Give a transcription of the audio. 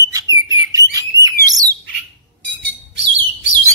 (no speech)